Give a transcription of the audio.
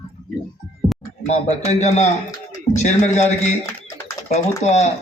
మా బట్టెంకన్న చైర్మన్ గారికి, ప్రభుత్వ.